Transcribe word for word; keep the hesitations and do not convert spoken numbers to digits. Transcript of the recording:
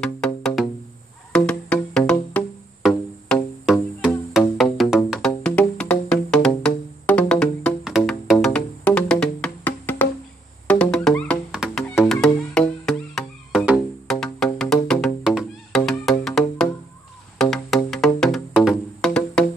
(no speech)